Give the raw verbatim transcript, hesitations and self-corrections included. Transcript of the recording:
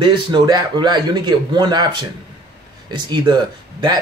This, no that, blah, blah. You only get one option. It's either that.